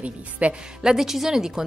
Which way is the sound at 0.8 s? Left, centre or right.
Centre.